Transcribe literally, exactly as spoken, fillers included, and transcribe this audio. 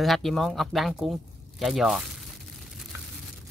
Thử thách với món ốc đắng cuốn chả giò.